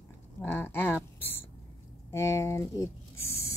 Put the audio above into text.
apps, and it's